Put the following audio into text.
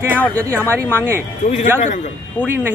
हैं और यदि हमारी मांगें जल्द पूरी नहीं।